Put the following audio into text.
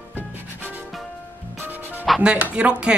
근데 이렇게